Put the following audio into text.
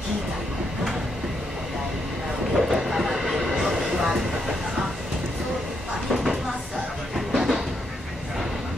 聞いたからな。そういう感じます。